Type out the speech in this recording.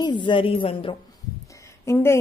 ஜரி வந்துடும். இந்த.